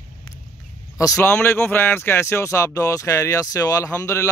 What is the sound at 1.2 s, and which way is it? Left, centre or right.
Speech, left.